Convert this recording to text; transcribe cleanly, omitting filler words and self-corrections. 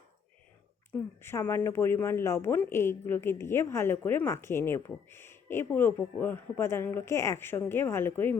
সামান্য পরিমাণ লবণ, এইগুলোকে দিয়ে ভালো করে মাখিয়ে নেব। এই পুরো উপাদানগুলোকে একসঙ্গে ভালো করে।